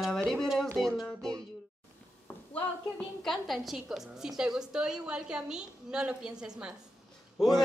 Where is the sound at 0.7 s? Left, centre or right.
Centre.